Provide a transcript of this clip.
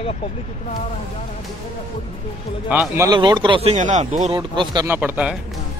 Public इतना आ रहा है, जा रहा है, दिखेगा कोई भी तो उसको लगेगा। हाँ, मतलब रोड क्रॉसिंग है ना, दो रोड क्रॉस करना पड़ता है।